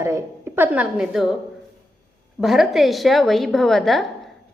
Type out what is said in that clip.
24ನೇದು, ಭರತೇಶ ವೈಭವದ.